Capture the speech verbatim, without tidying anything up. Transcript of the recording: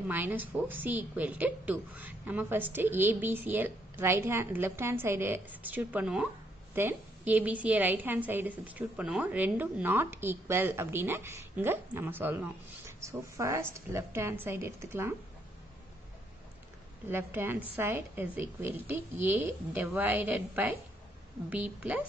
Minus four, c equal to two. நம்ம first ஏபிசியை right hand left hand side substitute பண்ணுவோம். தென் ஏபிசியை right hand side substitute பண்ணுவோம். ரெண்டும் not equal அப்படின்னு இங்கே நம்ம சொல்லலாம். So first left hand side எடுத்துக்கலாம். Left hand side is equal to A divided by B plus.